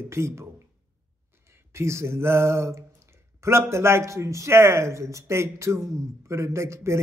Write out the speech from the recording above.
People. Peace and love. Put up the likes and shares and stay tuned for the next video.